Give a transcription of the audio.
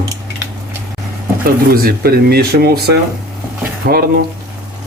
Так, друзі, перемішуємо все гарно.